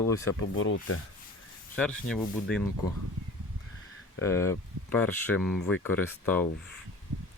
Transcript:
Вдалося побороти шершнів у будинку. Першим використав.